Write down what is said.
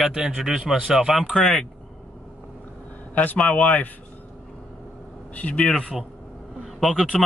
Got to introduce myself. I'm Craig. That's my wife. She's beautiful. Welcome to my